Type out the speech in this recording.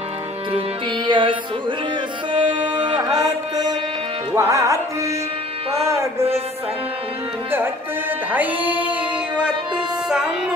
तृतीय सुर सोहत वादी पग संगत धैवत सम।